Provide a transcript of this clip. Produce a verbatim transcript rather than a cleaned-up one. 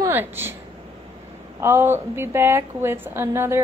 Much. I'll be back with another.